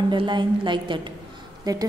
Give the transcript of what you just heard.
Underline like that. Let us.